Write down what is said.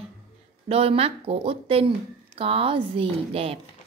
Đôi mắt của Út Tinh có gì đẹp?